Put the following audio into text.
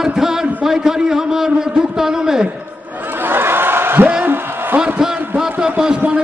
Արդար պայքարի համար, որ դուք տանում եք։ Ձեր արդար դատը պաշտպանելու։